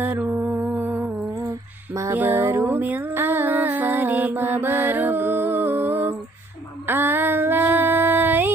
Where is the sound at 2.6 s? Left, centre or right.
Right.